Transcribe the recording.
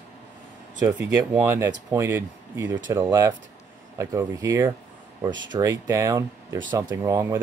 So if you get one that's pointed either to the left, like over here, or straight down, there's something wrong with it.